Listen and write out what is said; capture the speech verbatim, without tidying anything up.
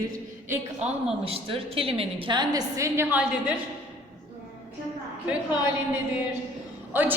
Ek almamıştır. Kelimenin kendisi ne haldedir? Kök halindedir. Acı.